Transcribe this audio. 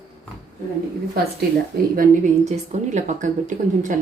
చూడండి, ఇవి ఫస్ట్ ఇలా ఇవన్నీ వేయించేసుకొని ఇలా పక్కకు పెట్టి కొంచెం.